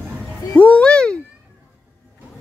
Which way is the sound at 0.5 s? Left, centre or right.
Centre.